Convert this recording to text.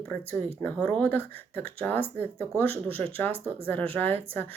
Працюють на городах, також дуже часто заражаються.